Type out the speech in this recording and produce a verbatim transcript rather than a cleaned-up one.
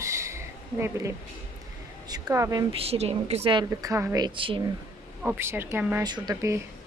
Ne bileyim. Şu kahvemi pişireyim. Güzel bir kahve içeyim. O pişerken ben şurada bir